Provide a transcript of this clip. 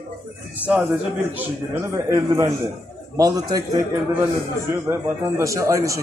Sadece bir kişi ilgileniyor ve eldivenli. Malı tek tek eldivenle düzüyor ve vatandaşa aynı şekilde.